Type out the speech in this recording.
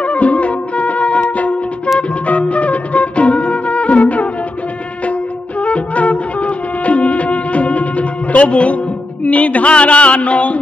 তবু নিধারানো।